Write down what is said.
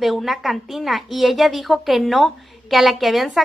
De una cantina y ella dijo que no, que a la que habían sacado.